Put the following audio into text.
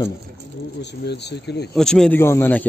Bu o'chmaydi shekilli. O'chmaydigandan aka.